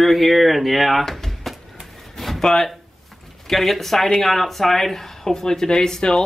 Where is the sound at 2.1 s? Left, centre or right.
Centre.